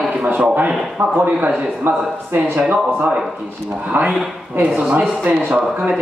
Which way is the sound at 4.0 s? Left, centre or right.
Right.